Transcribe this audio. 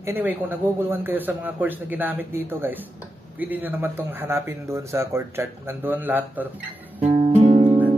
Anyway, kung naguguluhan kayo sa mga chords na ginamit dito guys, pwede nyo naman itong hanapin doon sa chord chart. Nandoon lahat to.